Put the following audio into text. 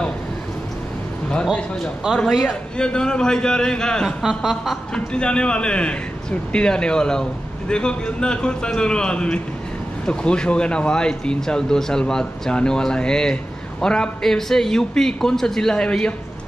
घर पे सो जाओ। और भैया ये दोनों भाई जा रहे हैं घर, छुट्टी जाने वाले हैं। छुट्टी जाने वाला हूँ। देखो कितना खुश है दोनों आदमी। तो खुश हो गए ना भाई, 3 साल 2 साल बाद जाने वाला है। और आप ऐसे यूपी कौन सा जिला है भैया?